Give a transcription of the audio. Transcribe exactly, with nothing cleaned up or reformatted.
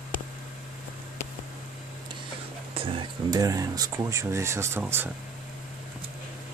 Так, убираем скотч, вот здесь остался.